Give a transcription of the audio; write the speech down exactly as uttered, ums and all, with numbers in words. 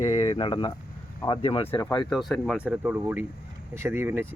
നടന്ന ആദ്യ മത്സരം ഫൈവ് തൗസൻഡ് മത്സരത്തോടു കൂടി ലക്ഷദ്വീപിന്റെ.